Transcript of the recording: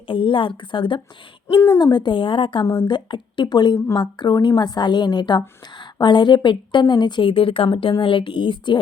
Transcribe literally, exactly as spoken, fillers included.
എല്ലാവർക്കും സ്വാഗതം. ഇന്ന് നമ്മൾ തയ്യാറാക്കാൻ പോകുന്നത് അടിപൊളി മക്രോണി മസാലയാണ് കേട്ടോ. വളരെ പെട്ടെന്ന് തന്നെ ചെയ്തെടുക്കാൻ പറ്റുന്ന നല്ല ടേസ്റ്റി.